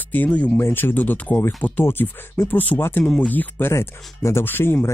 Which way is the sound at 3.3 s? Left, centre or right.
Left.